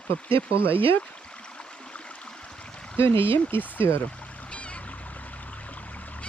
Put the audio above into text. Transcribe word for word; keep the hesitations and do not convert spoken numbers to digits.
Yapıp depolayıp döneyim istiyorum.